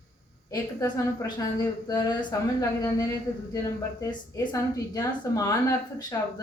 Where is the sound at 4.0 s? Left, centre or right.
Centre.